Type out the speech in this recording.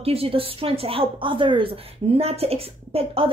Gives you the strength to help others, not to expect others.